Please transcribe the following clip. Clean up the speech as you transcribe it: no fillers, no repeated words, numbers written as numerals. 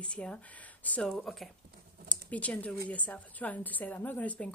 Here. So, okay, be gentle with yourself. I'm trying to say that I'm not going to spend.